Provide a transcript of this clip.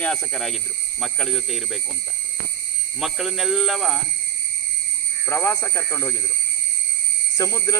ಉಪನ್ಯಾಸಕರಾಗಿದ್ದರು. ಮಕ್ಕಳ ಜೊತೆ ಇರಬೇಕು ಅಂತ ಮಕ್ಕಳನ್ನೆಲ್ಲವ ಪ್ರವಾಸ ಕರ್ಕೊಂಡು ಹೋಗಿದ್ರು. ಸಮುದ್ರ.